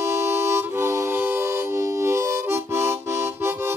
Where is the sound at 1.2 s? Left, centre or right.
Right.